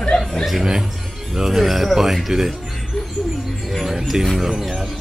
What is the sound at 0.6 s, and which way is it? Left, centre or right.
Music, centre.